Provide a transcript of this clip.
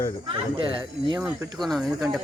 అంటే నియమం పెట్టుకున్నాం, ఎందుకంటే.